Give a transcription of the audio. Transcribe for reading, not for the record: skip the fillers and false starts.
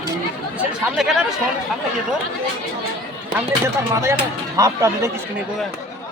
সামনে কেন? সামনে কে তো? সামনে যে তার মাথায় একটা ভাবটা দিলে কি শুনে।